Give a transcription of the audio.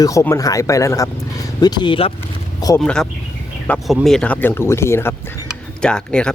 คือคมมันหายไปแล้วนะครับ วิธีรับคมนะครับ รับคมมีดนะครับ อย่างถูกวิธีนะครับ จากเนี่ยครับ